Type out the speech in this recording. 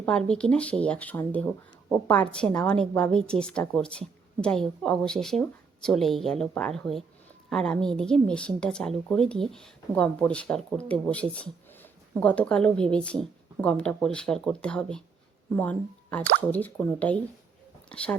পারবে কিনা সেই এক সন্দেহ। ও পারছে না, অনেকভাবেই চেষ্টা করছে। যাই হোক, অবশেষেও চলেই গেল পার হয়ে। আর আমি এদিকে মেশিনটা চালু করে দিয়ে গম পরিষ্কার করতে বসেছি। গতকালও ভেবেছি গমটা পরিষ্কার করতে হবে, মন আর শরীর কোনোটাই সাথ।